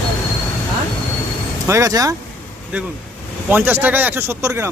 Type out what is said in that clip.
হয়ে গেছে। হ্যাঁ দেখুন 50 টাকায় 170 গ্রাম।